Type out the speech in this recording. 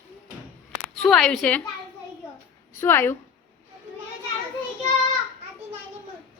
શું આવ્યું છે? શું આવ્યું?